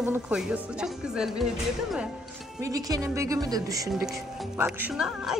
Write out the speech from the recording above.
Bunu koyuyorsun. Çok güzel bir hediye değil mi? Melike'nin Begüm'ü de düşündük. Bak şuna. Ay.